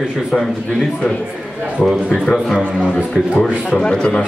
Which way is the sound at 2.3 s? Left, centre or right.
Centre.